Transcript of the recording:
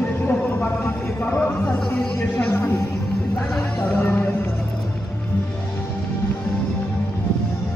Кабардинской породы созвездие Шанти и занял второе место.